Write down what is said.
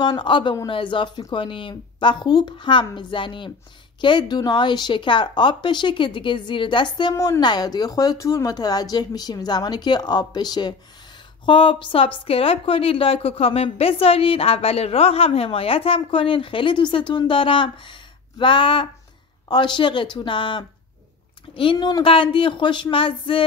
آبمون رو اضافه می‌کنیم و خوب هم می‌زنیم که دونه های شکر آب بشه که دیگه زیر دستمون نیاد. دیگه خودتون متوجه می‌شیم زمانی که آب بشه. خب subscribe کنین، like و کامنت بذارین، اول راه هم حمایت هم کنین. خیلی دوستتون دارم و عاشقتونم. این نون قندی خوشمزه.